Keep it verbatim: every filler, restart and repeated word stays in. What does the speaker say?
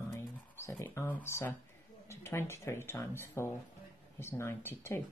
So the answer to twenty-three times four is ninety-two.